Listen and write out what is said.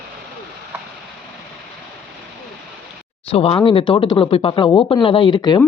So வாங்க இந்த தோட்டத்துக்குள்ளே போய் பார்க்கலாம். ஓப்பனில் தான் இருக்குது.